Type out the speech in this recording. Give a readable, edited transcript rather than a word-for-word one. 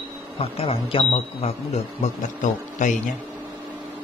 Hoặc các bạn cho mực vào cũng được, mực bạch tuộc tùy nha.